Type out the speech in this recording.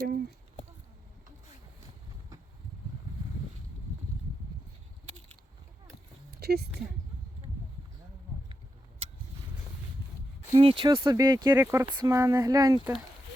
Чисті. Нічого собі, які рекордсмени, гляньте.